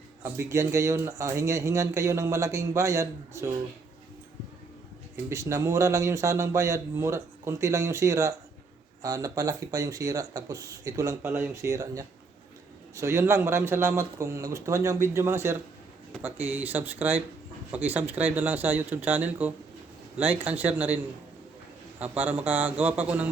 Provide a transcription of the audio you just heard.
Bigyan kayo, hingan kayo ng malaking bayad. So imbis na mura lang yung sanang bayad, mura, konti lang yung sira, napalaki pa yung sira, tapos ito lang pala yung sira niya. So yun lang, maraming salamat. Kung nagustuhan niyo ang video mga sir, paki-subscribe na lang sa YouTube channel ko, like and share na rin para makagawa pa ko ng